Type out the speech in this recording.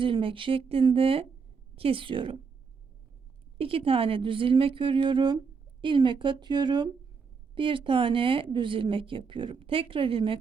İlmek şeklinde kesiyorum. 2 tane düz ilmek örüyorum. İlmek atıyorum. Bir tane düz ilmek yapıyorum. Tekrar ilmek.